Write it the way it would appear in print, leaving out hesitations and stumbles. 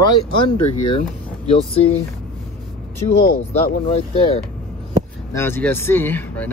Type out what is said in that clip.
Right under here, you'll see two holes, that one right there. Now, as you guys see, right